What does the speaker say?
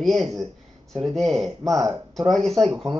りあえず、それで、まあ、トラゲ最後この